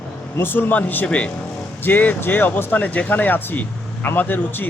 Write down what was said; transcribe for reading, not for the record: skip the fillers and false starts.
মুসলমান হিসেবে যে যে অবস্থানে যেখানে আছি আমাদের উচিত।